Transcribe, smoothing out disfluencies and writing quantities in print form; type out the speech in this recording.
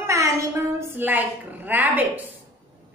Animals like rabbits.